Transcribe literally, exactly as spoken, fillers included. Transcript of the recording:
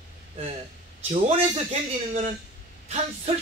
에, 저온에서 견디는 거는 탄 설.